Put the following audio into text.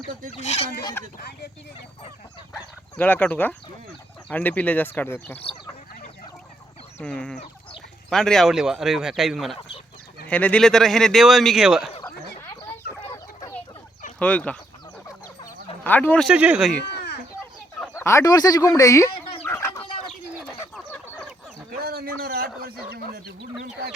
त्याची 20 अंडे देते. गळा काढू का? अंडे पिले जास्त काढतात का? हम्म. पांढरी आवडली वा रवी भाई, काही बी म्हणा. ह्याने दिले तर ह्याने देव, मी घेव. होय का? 8 वर्षाची आहे का ही? 8 वर्षाची कोंबडी आहे ही? कळायला नेणार 8 वर्षाची म्हणजे ते बुड नेऊन काय?